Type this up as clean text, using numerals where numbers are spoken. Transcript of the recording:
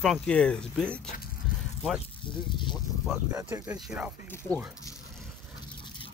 Funky ass bitch. What the fuck did I take that shit off of you for?